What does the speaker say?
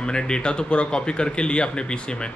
मैंने डेटा तो पूरा कॉपी करके लिया अपने पीसी में।